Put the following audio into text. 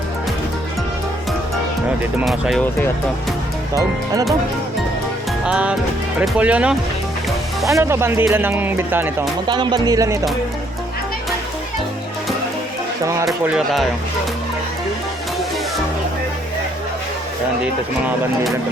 No, dito mga sayote at tawag, ano to? Ah, repolyo, no? Ano to bandila ng binta nito? Magkano ang bandila nito? Sa mga repolyo tayo. Ayan, dito sa mga bandila.